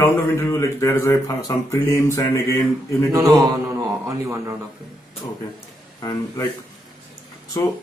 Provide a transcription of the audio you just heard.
Round of interview, like there is some prelims and again you need to go. No, only one round of. Okay, and like so.